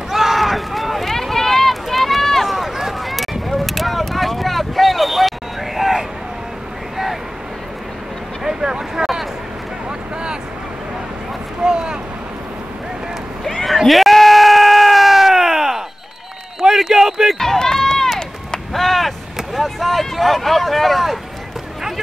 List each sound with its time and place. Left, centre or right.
0.1 s a sound: centre
1.1 s run: centre
2.5 s run: centre
5.8 s vehicle: centre
8.5 s vehicle: right
11.6 s boat: right
13.8 s bleat: centre
14.1 s a sound: centre
17.4 s run: centre
18.7 s a sound: centre
19.6 s vehicle: centre